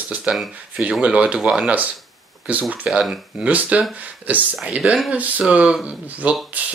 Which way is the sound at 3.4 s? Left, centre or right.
Right.